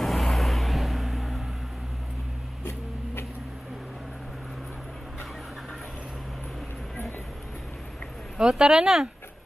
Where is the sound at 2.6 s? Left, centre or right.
Left.